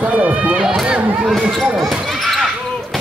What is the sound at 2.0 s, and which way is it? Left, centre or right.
Basketball bounce, centre.